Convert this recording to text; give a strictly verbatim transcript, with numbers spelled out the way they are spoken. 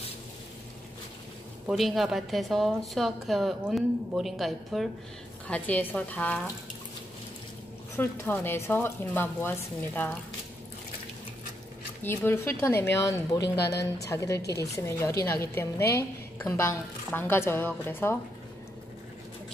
모링가 밭에서 수확해온 모링가 잎을 가지에서 다 훑어내서 잎만 모았습니다. 잎을 훑어내면 모링가는 자기들끼리 있으면 열이 나기 때문에 금방 망가져요. 그래서.